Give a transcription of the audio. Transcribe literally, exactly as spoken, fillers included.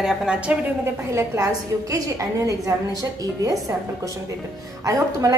आपण आजच्या व्हिडिओमध्ये पाहिलं class U K G annual examination E V S sample question paper. I hope तुम्हाला.